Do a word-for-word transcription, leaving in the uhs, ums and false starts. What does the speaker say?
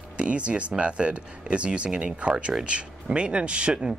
The easiest method is using an ink cartridge. Maintenance shouldn't